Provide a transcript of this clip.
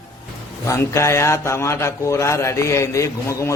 వంకాయ టమాటా కూర రెడీ అయింది. గుమగుమ.